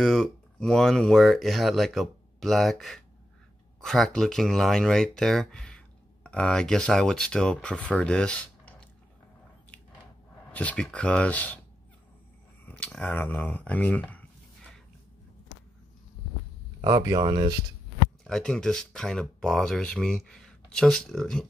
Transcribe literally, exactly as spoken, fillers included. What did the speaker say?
One where it had like a black crack looking line right there. Uh, I guess I would still prefer this, just because, I don't know. I mean, I'll be honest, I think this kind of bothers me. Just,